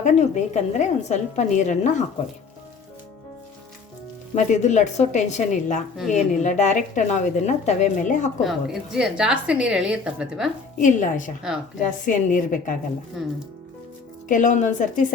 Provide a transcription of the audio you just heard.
ನೀವು ಬೇಕಂದರೆ ಒಂದು ಸ್ವಲ್ಪ ನೀರನ್ನು ಹಾಕ್ಕೊಳ್ಳಿ. ಮತ್ತು ಇದು ಲಟ್ಸೋ ಟೆನ್ಷನ್ ಇಲ್ಲ, ಏನಿಲ್ಲ. ಡೈರೆಕ್ಟ್ ನಾವು ಇದನ್ನು ತವೆ ಮೇಲೆ ಹಾಕೋಬೋದು. ಇದು ಜಾಸ್ತಿ ನೀರು ಎಳೆಯುತ್ತಾ ಪ್ರತಿಭಾ? ಇಲ್ಲ ಆಶಾ, ಜಾಸ್ತಿ ಏನು ನೀರು ಬೇಕಾಗಲ್ಲ. ಕೆಲವೊಂದೊಂದು ಸರ್ತಿ.